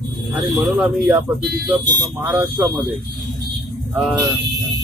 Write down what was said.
आणि म्हणून आम्ही या पद्धतीचं पूर्ण महाराष्ट्रामध्ये.